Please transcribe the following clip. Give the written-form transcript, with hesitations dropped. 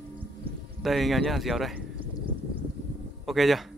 Đây anh em nhá, diều đây. Ok chưa?